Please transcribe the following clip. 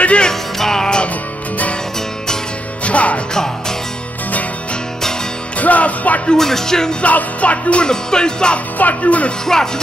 It's time. Chi Cobb. I'll fuck you in the shins, I'll fuck you in the face, I'll fuck you in the crotch.